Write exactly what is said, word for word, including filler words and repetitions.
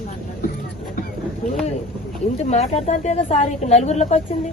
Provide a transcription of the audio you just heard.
ఇంత మాట్లాడుతుంటే కదా సార్ ఇక్కడ నలుగురిలోకి వచ్చింది.